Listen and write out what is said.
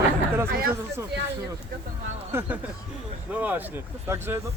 Teraz muszę to specjalnie przygotowałam. No właśnie, także no,